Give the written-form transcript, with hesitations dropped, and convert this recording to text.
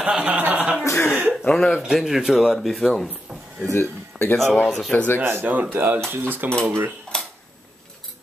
I don't know if gingers are allowed to be filmed. Is it against the laws of physics? I don't. She'll just come over.